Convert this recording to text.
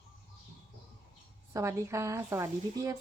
สวัสดีค่ะ สวัสดีพี่พี่